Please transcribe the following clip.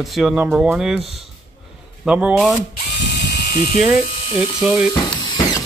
Let's see what number one is. Number one, you hear it?